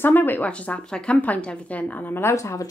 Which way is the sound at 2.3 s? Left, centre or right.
Left.